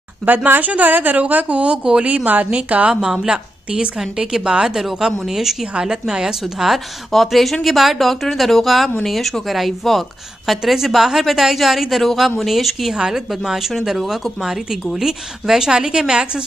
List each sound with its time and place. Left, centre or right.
0.5 s a woman's voice: right
1.1 s a woman's voice: right
2.9 s a woman's voice: centre
7.2 s a woman's voice: centre
12.9 s a woman's voice: right
13.3 s speech: centre